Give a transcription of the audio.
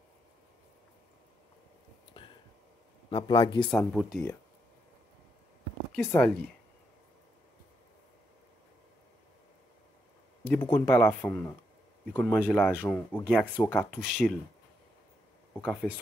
N ap lage sa n pote a. Kisa l ye? Depi w konn pale a fanm nan, li konn manje lajan w, ou gen aksè ou ka touche l, ou ka fè.